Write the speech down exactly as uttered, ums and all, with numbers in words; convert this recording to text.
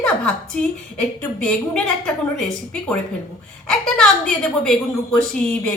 না ভাবছি একটু বেগুনের একটা কোনো রেসিপি করে ফেলবো, একটা নাম দিয়ে দেবো বেগুন রূপসী।